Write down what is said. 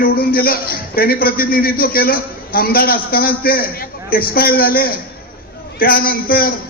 निवडून दिलं, त्यांनी प्रतिनिधित्व केलं. आमदार असतानाच ते एक्सपायर झाले. त्यानंतर.